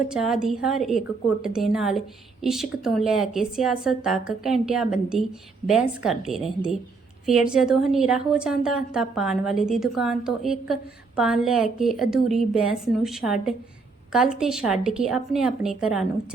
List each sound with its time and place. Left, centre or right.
0.1 s a woman's voice: centre